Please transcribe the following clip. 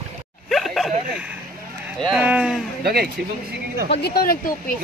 Ayan. Doggy, sibong sige ito. Pag ito nag-two-piece.